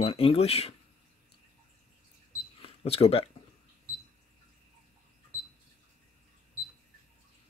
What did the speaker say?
Want English? Let's go back.